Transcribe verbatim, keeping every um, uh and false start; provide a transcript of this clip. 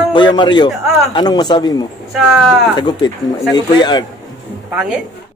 Kuya Mario, Ah. anong masabi mo Sa sa gupit ni Kuya Art? Pangit?